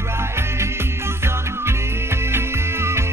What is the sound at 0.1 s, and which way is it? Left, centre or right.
Music, right.